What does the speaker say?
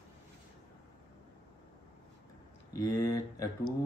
ये 2।